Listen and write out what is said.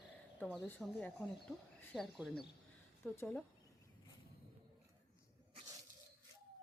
তোমাদের সঙ্গে এখন একটু শেয়ার করে নেব। তো চলো।